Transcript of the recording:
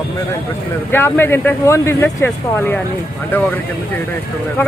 మీద ఇంట్రెస్ట్ లేదు. జాబ్ మీద interest, own business చేసుకోవాలి అని. అంటే ఒకరి కింద చేయడం ఇష్టం లేదు.